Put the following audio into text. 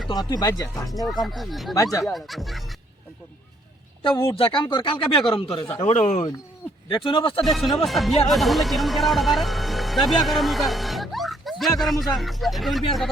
তোরা তুই বাইর যা, বাইর যা। তা উঠ যা, কাম কর, কালকে বিয়া করম তোরে, যা। উঠুন। দেখছুন অবস্থা, দেখছুন অবস্থা, বিয়ার কথা শুনলে কিরম কেরা ওটা পারে। যা বিয়া করম যা, বিয়া করম যা। তুমি বিয়ার কথা।